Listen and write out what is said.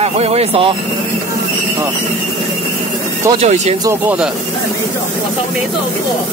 挥挥手。啊，多久以前做过的？没做过，从没做过。